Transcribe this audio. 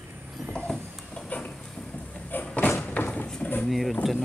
Ini rencana.